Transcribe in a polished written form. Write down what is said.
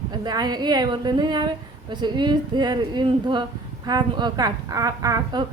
એટલે અહીંયા ઈ આવ્યો એટલે નહીં આવે. પછી is there in the farm a cart? આ.